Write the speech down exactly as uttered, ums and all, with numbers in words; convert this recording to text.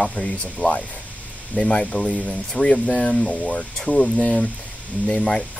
Properties of life. They might believe in three of them or two of them. They might